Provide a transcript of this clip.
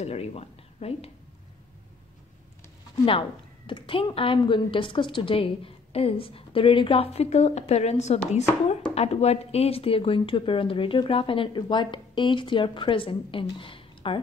One, right? Now, the thing I'm going to discuss today is the radiographical appearance of these four, at what age they are going to appear on the radiograph, and at what age they are present in our